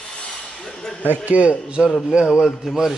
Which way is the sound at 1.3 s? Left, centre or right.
Right.